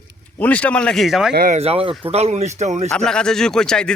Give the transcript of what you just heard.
19টা মাল নাকি জামাই? হ্যাঁ জামাই, টোটাল 19টা, 19টা। আপনার কাছে যদি কই চাই।